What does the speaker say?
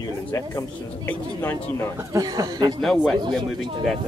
Newlands. That comes since 1899. There's no way we are moving to that.